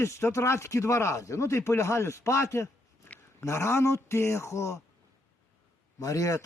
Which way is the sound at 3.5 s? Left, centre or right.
Left.